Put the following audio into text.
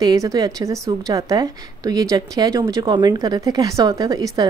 तेज़ है तो ये अच्छे से सूख जाता है। तो ये जखिया है जो मुझे कमेंट कर रहे थे कैसा होता है, तो इस तरह।